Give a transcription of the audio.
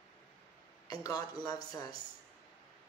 And God loves us.